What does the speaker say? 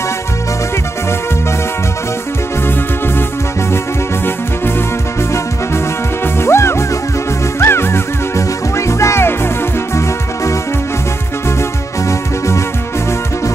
¿Cómo dice?